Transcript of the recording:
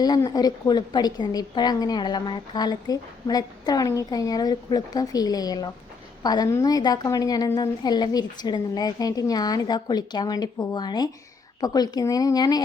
ഒരു കുളിപ്പടിക്കുന്നുണ്ട്. ഇപ്പോഴങ്ങനെയാണല്ലോ, മഴക്കാലത്ത് നമ്മൾ എത്ര ഉണങ്ങിക്കഴിഞ്ഞാലും ഒരു കുളിപ്പം ഫീൽ ചെയ്യുമല്ലോ. അപ്പോൾ അതൊന്നും ഇതാക്കാൻ വേണ്ടി ഞാനൊന്ന് എല്ലാം വിരിച്ചിടുന്നുണ്ട്. അത് കഴിഞ്ഞിട്ട് ഞാനിതാ കുളിക്കാൻ വേണ്ടി പോവുകയാണ്. അപ്പോൾ കുളിക്കുന്നതിന് ഞാൻ